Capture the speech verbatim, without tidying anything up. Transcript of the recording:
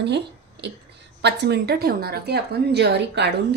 हे एक पाच मिनटं ठेवणार आहोत. इथे आपण ज्वारी काढून.